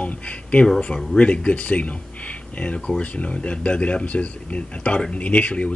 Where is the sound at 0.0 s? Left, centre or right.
Left.